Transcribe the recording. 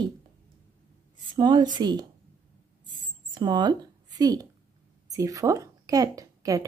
Small c, small c, C for cat. Cat.